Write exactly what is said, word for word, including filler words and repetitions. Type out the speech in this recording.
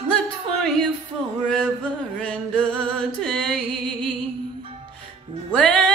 Looked for you forever and a day. Where